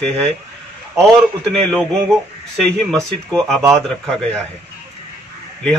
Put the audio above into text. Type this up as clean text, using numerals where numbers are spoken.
है और उतने लोगों से ही मस्जिद को आबाद रखा गया है।